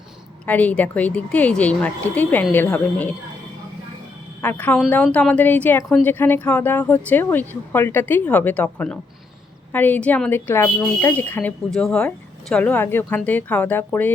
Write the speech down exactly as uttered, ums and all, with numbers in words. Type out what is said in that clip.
আর এই দেখো, এই দিক দিয়ে এই যে এই মাঠটিতেই প্যান্ডেল হবে মেয়ের। আর খাওন দাওন তো আমাদের এই যে এখন যেখানে খাওয়া দাওয়া হচ্ছে ওই হলটাতেই হবে তখনও। আর এই যে আমাদের ক্লাব রুমটা যেখানে পুজো হয়, চলো আগে ওখান থেকে খাওয়া দাওয়া করে।